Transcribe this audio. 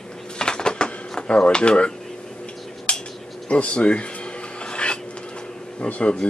How I do it. We'll see. I also have